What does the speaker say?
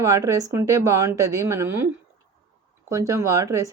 Water వేసుకుంటే బాగుంటుంది. మనము కొంచెం వాటర్ వేసి.